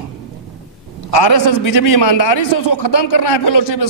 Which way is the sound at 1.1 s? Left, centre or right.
Left.